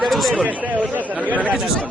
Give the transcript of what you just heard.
చూసుకోండి, వెనక్కి చూసుకోండి.